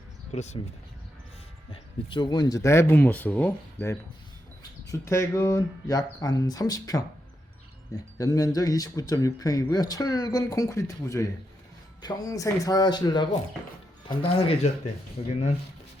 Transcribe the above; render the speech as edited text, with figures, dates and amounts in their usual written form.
그렇습니다. 네, 이쪽은 이제 내부 모습, 내부. 주택은 약 한 30평, 예, 연면적 29.6평이고요. 철근 콘크리트 구조예요. 평생 사시려고 단단하게 지었대요. 여기는.